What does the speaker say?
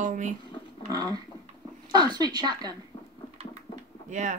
Follow me. Oh. Oh, sweet shotgun. Yeah.